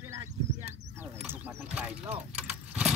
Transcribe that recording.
อะไรทุกมาตั้งไกล